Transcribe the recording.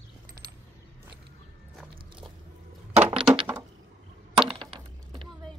Come on,